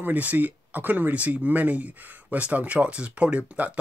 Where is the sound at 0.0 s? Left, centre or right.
Right.